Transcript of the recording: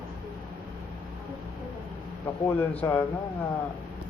Dakulan sana na.